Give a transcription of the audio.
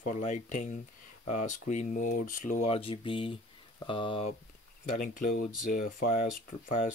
For lighting, screen mode, slow RGB, that includes fire.